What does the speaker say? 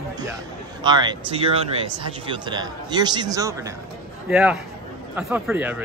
Yeah. All right, to your own race. How'd you feel today? Your season's over now. Yeah, I felt pretty average.